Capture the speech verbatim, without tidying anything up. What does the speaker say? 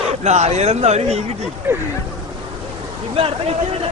നാളികേരം ഒരു മീൻ കിട്ടി. പിന്നെ അടുത്ത കിട്ടി.